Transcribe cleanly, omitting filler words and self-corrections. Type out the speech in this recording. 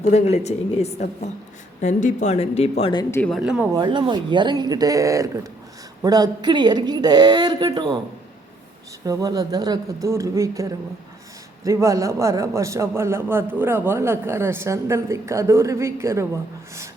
அற்புதங்களை செய்யுங்க ஏசப்பா. நன்றிப்பா, நன்றிப்பா, நன்றி. வல்லமா வல்லமா இறங்கிக்கிட்டே இருக்கட்டும். உங்களோட அக்கினி இறங்கிக்கிட்டே இருக்கட்டும். ஷபல தர கதூர் விக்கரவா ரிவா லவா ரபா ஷபா லவா தூரா பாலக்கார சந்தல் திக்கதூர் விக்கரவா.